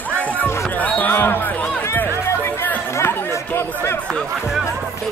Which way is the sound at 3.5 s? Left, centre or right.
Left.